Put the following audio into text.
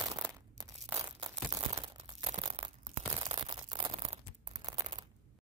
(no speech)